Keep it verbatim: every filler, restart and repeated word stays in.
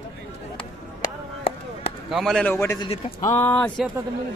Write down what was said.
कामाला याला उभाटे चालतात का? हा, शेतात.